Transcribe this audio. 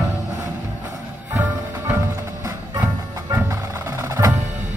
(no speech)